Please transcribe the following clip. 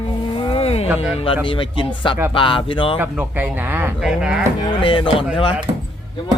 วันนี้มากินสัตว์ป่าพี่น้อง กับนกไก่นา โอ้ แน่นอนใช่ไหม